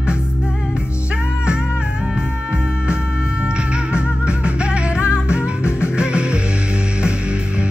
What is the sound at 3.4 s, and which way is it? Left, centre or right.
Music, right.